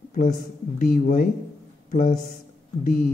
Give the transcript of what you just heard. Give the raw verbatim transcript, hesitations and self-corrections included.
plus dy plus d.